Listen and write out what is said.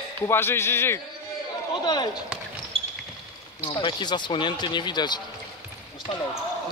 Kuba, żyj, żyj, żyj. Podejdź! No, Beki zasłonięty, nie widać. Stanął.